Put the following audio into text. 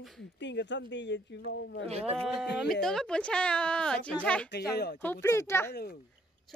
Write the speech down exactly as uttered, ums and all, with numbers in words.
Tin cái thân đi vậy chứ mau mà. Mình tôi có buồn trai à, chính trai. Húp đi cho.